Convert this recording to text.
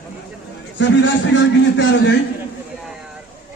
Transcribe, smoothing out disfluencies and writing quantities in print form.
सभी राष्ट्रगान के लिए तैयार हो जाएं।